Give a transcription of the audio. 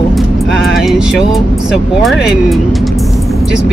and show support and just be.